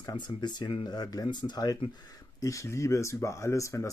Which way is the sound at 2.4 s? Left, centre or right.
Left.